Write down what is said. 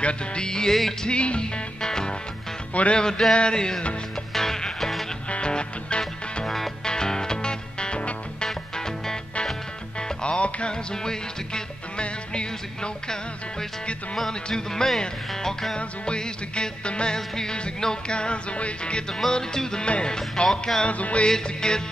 Got the DAT, whatever that is. All kinds of ways to get the man's music, no kinds of ways to get the money to the man. All kinds of ways to get the man's music, no kinds of ways to get the money to the man. All kinds of ways to get